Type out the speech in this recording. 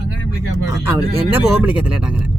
എന്നെ പോകാൻ വിളിക്കത്തില്ല കേട്ടോ അങ്ങനെ.